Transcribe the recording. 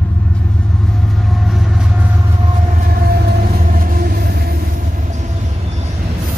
(no speech)